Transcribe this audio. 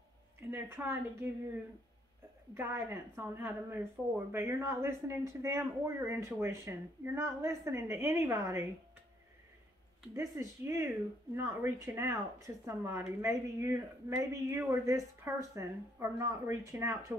And they're trying to give you guidance on how to move forward, but you're not listening to them or your intuition. You're not listening to anybody. This is you not reaching out to somebody. Maybe you or this person are not reaching out to